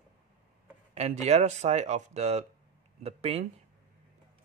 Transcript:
And the other side of the pin.